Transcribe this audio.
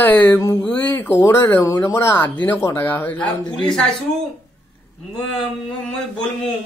মুই কোরে রে, মোর 8 দিনে ক টাকা হইল? আর পুলিশ আইসু, মুই বলমু।